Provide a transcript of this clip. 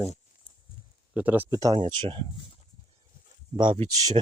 Tylko teraz pytanie, czy bawić się.